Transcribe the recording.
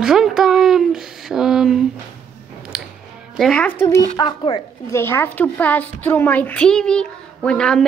Sometimes they have to be awkward. They have to pass through my TV when I'm